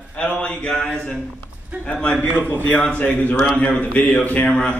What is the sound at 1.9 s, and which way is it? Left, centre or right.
Speech, centre.